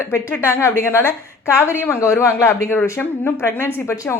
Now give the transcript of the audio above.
பெற்றுட்டாங்க அப்படிங்கிறனால காவேரியும் அங்கே வருவாங்களா அப்படிங்கிற ஒரு விஷயம் இன்னும் ப்ரெக்னன்சி பற்றி அவங்க.